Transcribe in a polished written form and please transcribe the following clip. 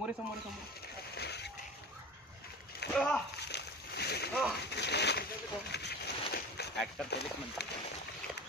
समोर समोर समोर. ॲक्टर त्यालेच म्हणतात.